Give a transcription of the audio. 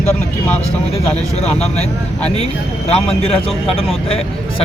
नक्की महाराष्ट्रामध्ये झाल्याशिवाय राहणार नाहीत आणि राम मंदिराचं उद्घाटन होत आहे.